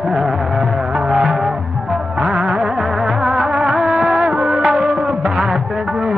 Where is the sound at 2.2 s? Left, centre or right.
Right.